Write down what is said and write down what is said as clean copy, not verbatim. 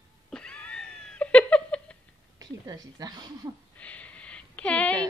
Kid 是啥？ K。